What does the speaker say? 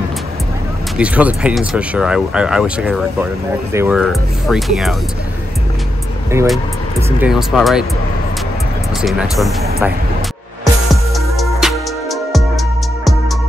These girls' opinions for sure. I wish I could record in there because they were freaking out. Anyway, this is Daniel Spotright. I'll see you next one. Bye.